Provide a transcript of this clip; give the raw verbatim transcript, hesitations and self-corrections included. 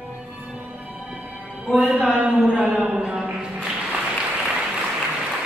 Oldal Nóra Laura.